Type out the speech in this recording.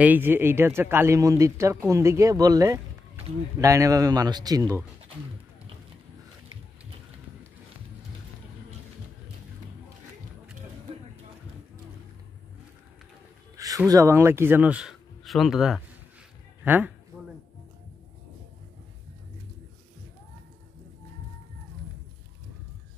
এই যে এইটা হচ্ছে কালী মন্দিরটার কোন দিকে বললে ডাইনে বামে মানুষ চিনবো। সোজা বাংলা কি জানো শোন দাদা? হ্যাঁ।